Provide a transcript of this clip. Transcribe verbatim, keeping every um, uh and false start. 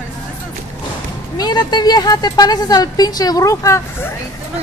Mírate, vieja, te pareces al pinche bruja.